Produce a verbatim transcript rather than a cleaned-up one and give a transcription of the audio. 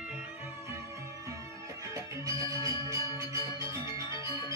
(no speech)